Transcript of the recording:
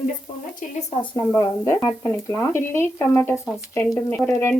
2 spoon chilli sauce நம்ம வந்து add பண்ணிக்கலாம். Chilli tomato sauce ரெண்டுமே ஒரு 2.